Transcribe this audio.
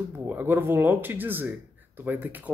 Boa. Agora eu vou logo te dizer, tu vai ter que